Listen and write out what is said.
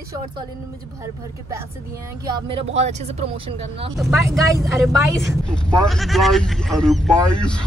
Shorts वाले ने मुझे भर भर के पैसे दिए हैं कि आप मेरा बहुत अच्छे से प्रमोशन करना। तो बाय गाइस, अरे bye. Bye guys, अरे बाय।